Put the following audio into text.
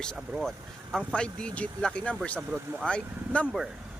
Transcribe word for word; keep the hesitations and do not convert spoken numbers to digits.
Abroad. Ang five-digit lucky numbers abroad mo ay number.